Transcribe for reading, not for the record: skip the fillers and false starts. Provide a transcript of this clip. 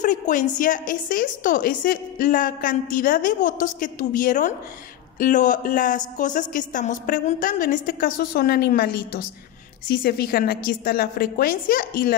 Frecuencia es esto, es la cantidad de votos que tuvieron las cosas que estamos preguntando. En este caso son animalitos. Si se fijan, aquí está la frecuencia y la